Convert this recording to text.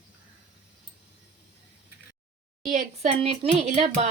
ఈ ఎగ్స్ అన్నిటిని ఇలా